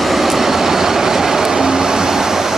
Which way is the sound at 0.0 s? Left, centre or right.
Centre.